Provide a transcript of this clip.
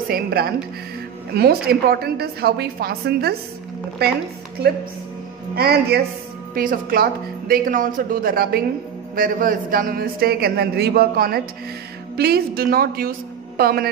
Same brand. Most important is how we fasten this. The pens, clips, and yes, piece of cloth. They can also do the rubbing wherever it's done a mistake and then rework on it. Please do not use permanent.